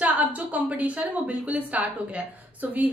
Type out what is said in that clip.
अब जो कंपटीशन है वो बिल्कुल स्टार्ट हो गया है। So we